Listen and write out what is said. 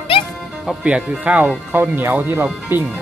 ข้าวเปียกคือข้าวเหนียวที่เราปิ้ง